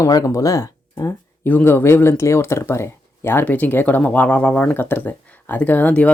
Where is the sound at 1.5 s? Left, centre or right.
Left.